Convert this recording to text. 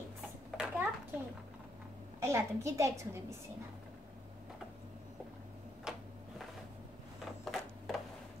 Cupcake. Ελάτε, βγείτε έξω από την πισίνα.